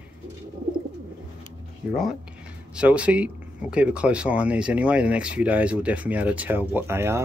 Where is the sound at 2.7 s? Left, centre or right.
Centre.